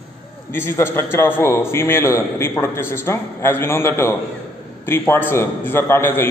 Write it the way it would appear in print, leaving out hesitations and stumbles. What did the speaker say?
This is the structure of female reproductive system. As we know that three parts, these are called as the